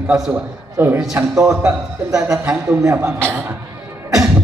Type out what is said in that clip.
告诉我，所以我想多跟大家谈都没有办法啊。